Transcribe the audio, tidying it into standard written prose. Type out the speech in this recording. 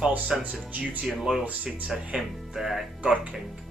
False sense of duty and loyalty to him, their God King.